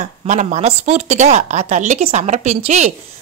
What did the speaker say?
మన మనస్ఫూర్తిగా ఆ తల్లికి సమర్పించి.